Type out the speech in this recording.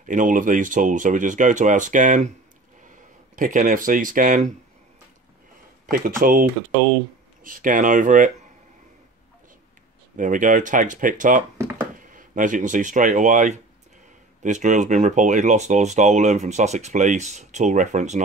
in all of these tools. So we just go to our scan, pick NFC scan, pick a tool, scan over it. There we go, tags picked up. And as you can see straight away, this drill's been reported lost or stolen from Sussex Police, tool reference.